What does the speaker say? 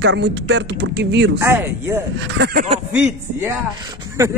Ficar muito perto porque vírus. É, yeah. Covid, yeah.